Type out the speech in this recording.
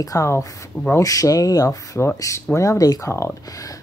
Call Rocher or whatever they called.